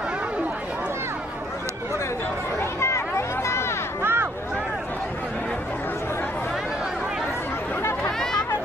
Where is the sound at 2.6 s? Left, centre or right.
Left.